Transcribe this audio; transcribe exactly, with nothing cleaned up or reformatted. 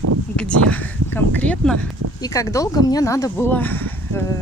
Где конкретно и как долго мне надо было э,